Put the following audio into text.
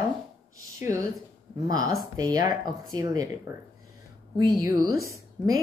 Should, must, they are auxiliary verb. We use may.